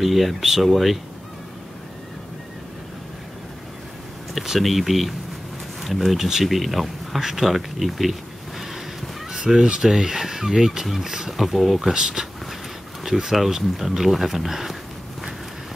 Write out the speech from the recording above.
Ebbs away. It's an EB, emergency Beano, hashtag EB. Thursday, the 18th of August, 2011.